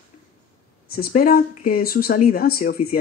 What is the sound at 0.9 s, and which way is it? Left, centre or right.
Speech, left.